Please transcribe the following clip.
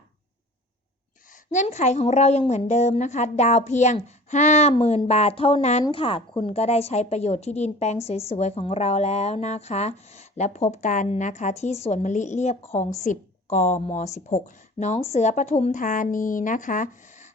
เงื่อนไขของเรายังเหมือนเดิมนะคะ ดาวเพียง 50,000 บาทเท่านั้นค่ะ คุณก็ได้ใช้ประโยชน์ที่ดินแปลงสวยๆของเราแล้วนะคะ และพบกันนะคะที่สวนมะลิเลียบคลอง 10 กม 16 หนองเสือปทุมธานีนะคะ